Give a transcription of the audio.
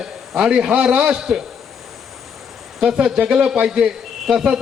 आणि हा राष्ट्र कसं जगलं पाहिजे, कसं.